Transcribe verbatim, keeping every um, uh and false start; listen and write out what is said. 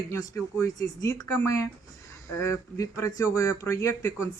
Спілкується з дітками, е, відпрацьовує проєкти, концепти.